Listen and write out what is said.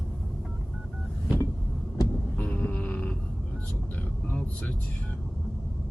919.